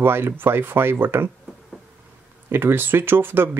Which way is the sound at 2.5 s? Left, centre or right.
Right.